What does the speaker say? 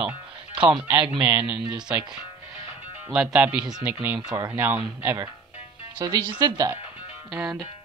Call him Eggman and just like let that be his nickname for now and ever. So they just did that. And